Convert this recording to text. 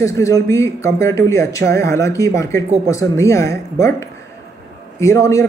का रिजल्ट भी कंपैरेटिवली अच्छा है, हालांकि मार्केट को पसंद नहीं आया है, but year on year.